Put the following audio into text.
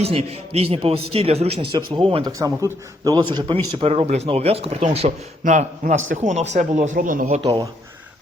Різні, різні по висоті для зручності обслуговування. Так само тут довелося вже по місцю перероблювати знову обв'язку, при тому, що у нас в цеху воно все було зроблено готово.